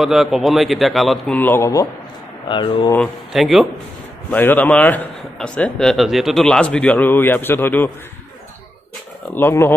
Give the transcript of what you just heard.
ক'ব নোৱাৰি কেতিয়া কালত কোন লগ হ'ব। আৰু thank you. বাহিৰত আমাৰ আছে, যিহেতু এইটো লাষ্ট ভিডিঅ' আৰু ইয়াৰ পিছত হয়তো লগ নহ'ব।